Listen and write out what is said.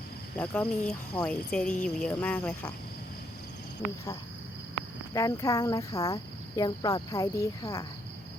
แล้วก็มีหอยเจดีย์อยู่เยอะมากเลยค่ะ นี่ค่ะ ด้านข้างนะคะ ยังปลอดภัยดีค่ะ